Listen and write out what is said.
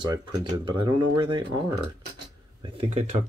I printed, but I don't know where they are. I think I tucked